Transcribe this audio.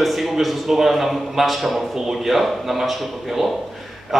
Секогаш заснована на машка морфологија, на машкото тело.